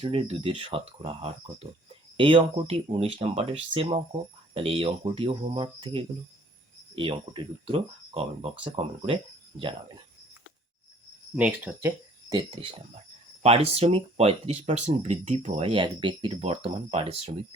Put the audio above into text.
দুধের শতকরা হার কত? এই অঙ্কটি 19 নম্বরের সেম অঙ্ক, তাহলে এই অঙ্কটিও হোমওয়ার্ক থেকে গেল। এই অঙ্কটির উত্তর কমেন্ট বক্সে কমেন্ট করে জানাবেন। নেক্সট হচ্ছে 33 নম্বর। পারিশ্রমিক 35% বৃদ্ধি পাওয়ায় এক ব্যক্তির বর্তমান পারিশ্রমিক।